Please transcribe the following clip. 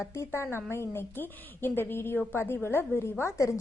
பற்றி தான் நம்ம இன்னைக்கு இந்த வீடியோ பதிவில் விரிவாக தெரிஞ்சு.